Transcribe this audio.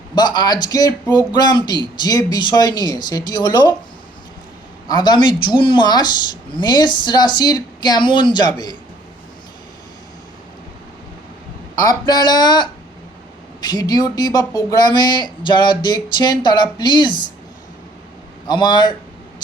বা আজকের প্রোগ্রামটি যে বিষয় নিয়ে, সেটি হলো আগামী জুন মাস মেষ রাশির কেমন যাবে। আপনারা ভিডিওটি বা প্রোগ্রামে যারা দেখছেন তারা প্লিজ আমার